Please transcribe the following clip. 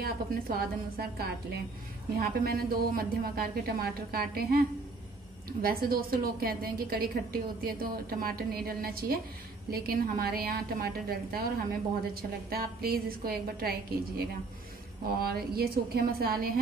आप अपने स्वाद अनुसार काट लें। यहाँ पे मैंने 2 मध्यम आकार के टमाटर काटे हैं। वैसे दोस्तों लोग कहते हैं कि कढ़ी खट्टी होती है तो टमाटर नहीं डलना चाहिए, लेकिन हमारे यहाँ टमाटर डलता है और हमें बहुत अच्छा लगता है। आप प्लीज़ इसको एक बार ट्राई कीजिएगा। और ये सूखे मसाले हैं।